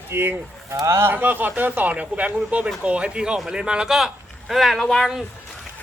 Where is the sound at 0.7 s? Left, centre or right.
Right.